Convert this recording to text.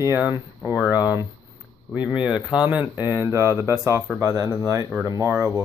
PM, or leave me a comment, and the best offer by the end of the night or tomorrow will